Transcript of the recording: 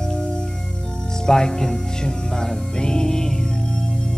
Spike into my vein.